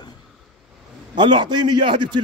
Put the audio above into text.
قال له اعطيني إياها.